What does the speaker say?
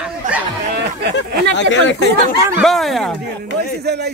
Una Vaya.